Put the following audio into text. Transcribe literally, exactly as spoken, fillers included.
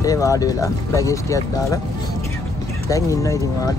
ඒ වාඩි වෙලා බැගේජ් ටිකක් දාලා දැන් ඉන්නවා ඉතින් වාඩි.